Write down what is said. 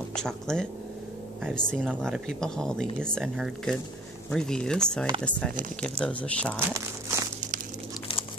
Chocolate. I've seen a lot of people haul these and heard good reviews, so I decided to give those a shot.